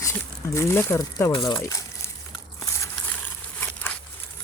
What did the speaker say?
നല്ല കറുത്ത വെള്ളമായി.